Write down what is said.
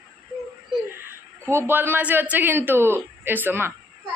খুব বদমাশি হচ্ছে কিন্তু। এসো মা।